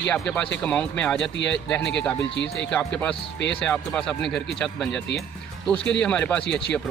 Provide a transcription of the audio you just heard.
ये आपके पास एक अमाउंट में आ जाती है रहने के काबिल चीज़, एक आपके पास स्पेस है, आपके पास अपने घर की छत बन जाती है, तो उसके लिए हमारे पास ये अच्छी अप्रोच।